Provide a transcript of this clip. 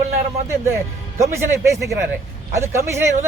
நேரம் வந்து இந்த கமிஷனர் பேசிக்கிறாரு. அது கமிஷனர் வந்து.